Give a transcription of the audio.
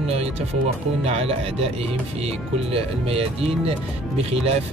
يتفوقون على أعدائهم في كل الميادين، بخلاف.